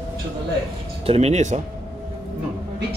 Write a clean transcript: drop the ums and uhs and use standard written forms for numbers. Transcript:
To the left. Terminus. Non.